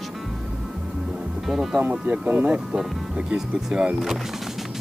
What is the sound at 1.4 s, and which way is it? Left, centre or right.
Speech, centre.